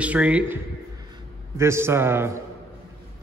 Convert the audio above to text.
Street. This